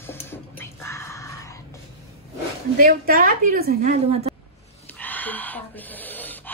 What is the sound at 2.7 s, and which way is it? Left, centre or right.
A woman's voice, right.